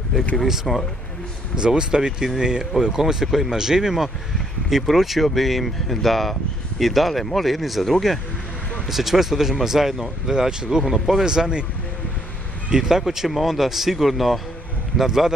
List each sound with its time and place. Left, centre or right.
0.7 s speech: centre
1.6 s speech: right; by 8.2 s centre
8.8 s speech: centre
10.2 s speech: right
11.2 s speech: right
12.7 s speech: centre
15.0 s speech: centre